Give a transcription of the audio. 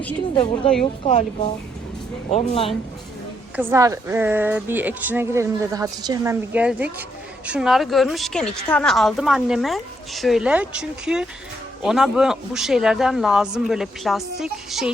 De burada yok galiba. Online. Kızlar bir Action'a girelim dedi Hatice. Hemen bir geldik. Şunları görmüşken iki tane aldım anneme. Şöyle, çünkü ona bu şeylerden lazım, böyle plastik şey.